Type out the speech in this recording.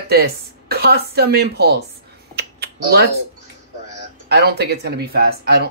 This custom impulse. Let's. Oh, crap. I don't think it's gonna be fast.